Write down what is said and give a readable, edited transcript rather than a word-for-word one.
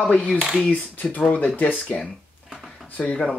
Probably use these to throw the disc in. So you're going to